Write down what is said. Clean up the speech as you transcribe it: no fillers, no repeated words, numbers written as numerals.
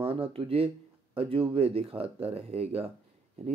तुझे अजूबे दिखाता रहेगा। यानी।